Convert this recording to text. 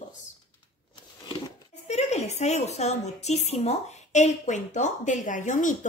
Espero que les haya gustado muchísimo el cuento del gallo Mito.